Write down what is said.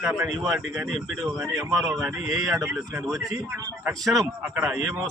యూఆర్డీ కానీ, ఎంపీడీఓ కానీ, ఎంఆర్ఓ కానీ, ఏఆర్డబ్ల్యూఎస్ కానీ వచ్చి తక్షణం అక్కడ ఏమో.